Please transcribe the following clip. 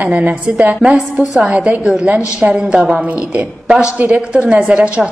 Ənənəsi də məhz bu sahədə görülən işlərin davamı idi. Baş direktor nəzərə çatdırdı.